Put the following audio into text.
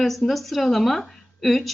Arasında sıralama 3.